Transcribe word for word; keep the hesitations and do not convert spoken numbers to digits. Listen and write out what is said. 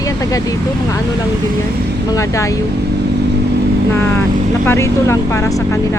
Yan taga dito, mga ano lang din yan, mga dayo na naparito lang para sa kanila.